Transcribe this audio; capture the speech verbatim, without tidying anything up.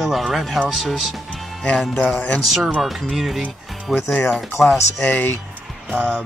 Our rent houses, and, uh, and serve our community with a, uh, Class A uh,